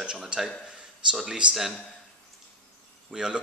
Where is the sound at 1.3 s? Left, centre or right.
Right.